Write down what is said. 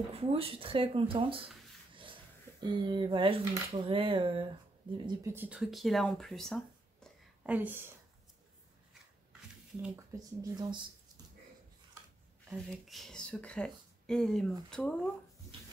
Beaucoup, je suis très contente. Et voilà, je vous montrerai des petits trucs qu'il a en plus. Hein. Allez. Donc, petite guidance avec secret élémentaux.